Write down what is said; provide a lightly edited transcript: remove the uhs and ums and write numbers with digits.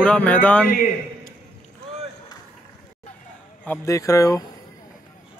पूरा मैदान आप देख रहे हो।